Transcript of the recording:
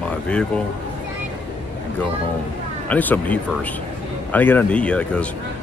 My vehicle and go home. I need something to eat first. I didn't get nothing to eat yet because